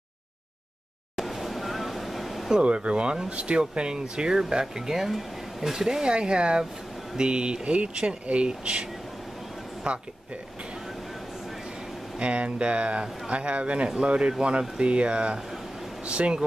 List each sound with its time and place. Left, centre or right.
1.1 s vehicle: centre
2.5 s speech: right
9.9 s speech: right
12.2 s speech: right
13.8 s speech: centre